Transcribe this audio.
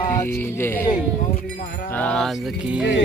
की जय. माऊली महाराज राज की.